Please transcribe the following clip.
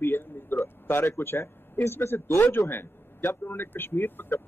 भी है, सारे कुछ है। इसमें से दो जो हैं, जब उन्होंने कश्मीर पर।